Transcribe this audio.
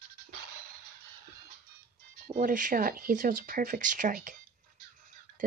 What a shot. He throws a perfect strike.